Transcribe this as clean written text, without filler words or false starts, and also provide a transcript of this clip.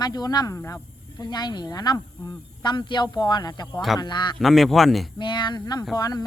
มาอยู่นำแล้วผู้ใหญ่นี่นะนำตำเจียวพอน่ะเจ้าของ ครับ นั่นละ น้ำเมพรนี่ แม่นน้ำพอน้ำ